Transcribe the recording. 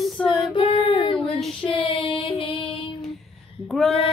I burn with shame.